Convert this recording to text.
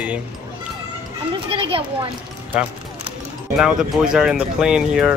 I'm just gonna get one. Okay. Now the boys are in the plane here.